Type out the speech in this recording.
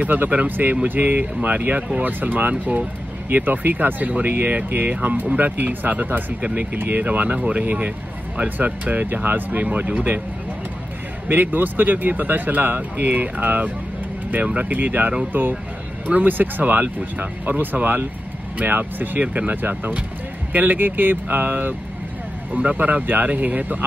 फज़ल करम से मुझे, मारिया को और सलमान को ये तौफ़ीक़ हासिल हो रही है कि हम उम्रा की सादत हासिल करने के लिए रवाना हो रहे हैं और इस वक्त जहाज़ में मौजूद हैं। मेरे एक दोस्त को जब ये पता चला कि मैं उम्रा के लिए जा रहा हूँ तो उन्होंने मुझसे एक सवाल पूछा और वो सवाल मैं आपसे शेयर करना चाहता हूँ। कहने लगे कि उम्रा पर आप जा रहे हैं तो।